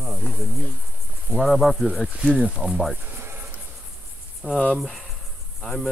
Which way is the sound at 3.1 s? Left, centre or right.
Right.